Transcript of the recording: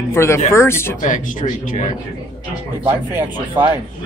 For the first... Get your facts straight, Jack. My facts are fine.